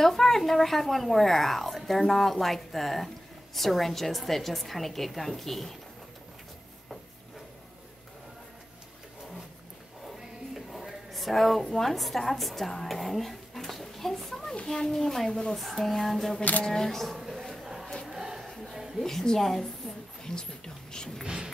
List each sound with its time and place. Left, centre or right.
0.0 s a woman's voice: centre
10.0 s music: centre
11.1 s a woman's voice: centre
17.2 s a sound: centre
19.0 s a woman's voice: centre
20.2 s speech: centre